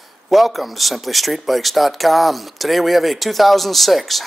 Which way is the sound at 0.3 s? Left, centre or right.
Centre.